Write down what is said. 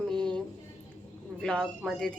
मी व्लॉगमध्ये.